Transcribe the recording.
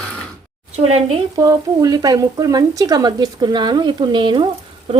చూడండి, పోపు ఉల్లిపాయ ముక్కలు మంచిగా మగ్గించుకున్నాను. ఇప్పుడు నేను